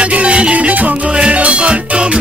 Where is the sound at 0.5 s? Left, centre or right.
Right.